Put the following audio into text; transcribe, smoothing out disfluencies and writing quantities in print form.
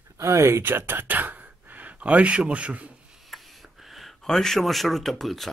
Ai, tata. Hai să mă sărut. Hai să mă sărută pâța.